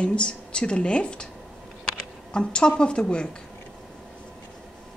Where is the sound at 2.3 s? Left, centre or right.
Centre.